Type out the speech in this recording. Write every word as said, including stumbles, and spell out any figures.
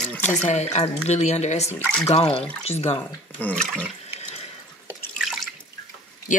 Just had, I really underestimated. Gone. Just gone. Mm-hmm.